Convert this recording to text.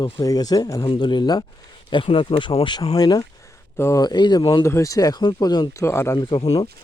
হয়ে গেছে আলহামদুলিল্লাহ, এখন আর কোনো সমস্যা হয় না। তো এই যে বন্ধ হয়েছে এখন পর্যন্ত আর আমি কখনো।